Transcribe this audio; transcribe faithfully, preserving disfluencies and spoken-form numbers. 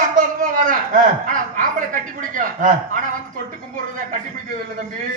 ஐம்பது ரூபா வரும். ஆ. ஆனா ஆம்பளை கட்டி பிடிக்கும். ஆ. ஆனா வந்து தொட்டு கும்பிடுறத கட்டி பிடிக்கிறது இல்ல தம்பி.